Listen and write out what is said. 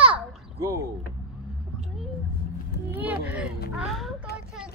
Go. Yeah. I want to go to.